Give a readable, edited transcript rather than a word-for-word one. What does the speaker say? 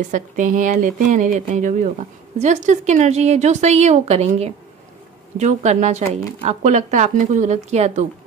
सकते हैं या लेते हैं या नहीं लेते हैं, जो भी होगा। जस्टिस की एनर्जी है, जो सही है वो करेंगे, जो करना चाहिए। आपको लगता है आपने कुछ गलत किया तो।